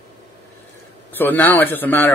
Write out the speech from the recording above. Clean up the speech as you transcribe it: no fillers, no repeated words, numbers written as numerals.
So now it's just a matter